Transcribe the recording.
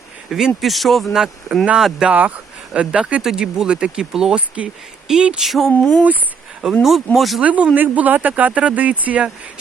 Він пішов на дах. Дахи тоді були такі плоскі, і чомусь, ну, можливо, в них була така традиція.